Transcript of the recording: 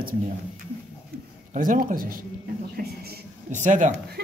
8. قريتها ما قريتهاش؟ أستاذة.